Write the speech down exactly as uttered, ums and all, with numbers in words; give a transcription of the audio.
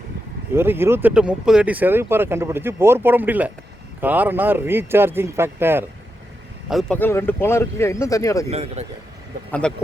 இவர் இருபத்தெட்டு முப்பது அடி சிதைவுப்பாறை கண்டுபிடிச்சி போர் போட முடியல. காரணம் ரீசார்ஜிங் ஃபேக்டர். அது பக்கத்தில் ரெண்டு குளம் இருக்கு இல்லையா, இன்னும் தண்ணி கிடக்கு. கிடக்கு. அந்த.